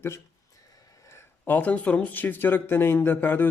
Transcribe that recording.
Altıncı sorumuz çift yarık deneyinde perde